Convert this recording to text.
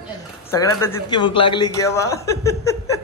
सगळ्यांनाच इतकी भूक लागली की बाबा.